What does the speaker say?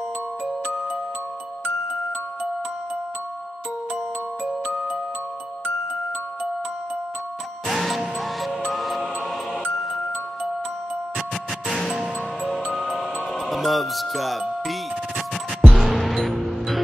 Mubs got beats.